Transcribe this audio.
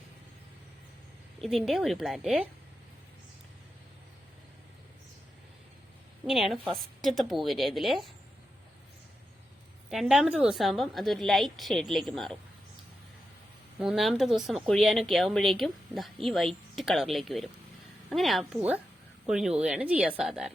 ഇതിന്റെ ഒരു പ്ലാന്റ് ഇങ്ങനെയാണ് ഫസ്റ്റത്തെ പൂ വരിക. ഇതിൽ രണ്ടാമത്തെ ദിവസമാകുമ്പം അതൊരു ലൈറ്റ് ഷെയ്ഡിലേക്ക് മാറും. മൂന്നാമത്തെ ദിവസം കൊഴിയാനൊക്കെ ആകുമ്പോഴേക്കും ഈ വൈറ്റ് കളറിലേക്ക് വരും. അങ്ങനെ ആ പൂവ് കൊഴിഞ്ഞു പോവുകയാണ് ചെയ്യുക സാധാരണ.